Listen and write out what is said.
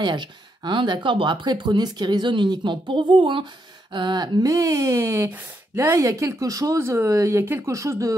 Hein, d'accord? Bon, après, prenez ce qui résonne uniquement pour vous, hein. Mais là, il y a quelque chose de.